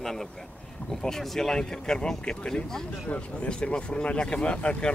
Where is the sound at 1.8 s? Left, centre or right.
Left.